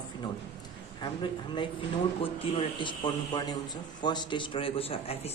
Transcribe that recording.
Phenol. हामीलाई फिनोलको तिनवटा test पढ्नुपर्ने हुन्छ। फर्स्ट टेस्ट रहेको छ।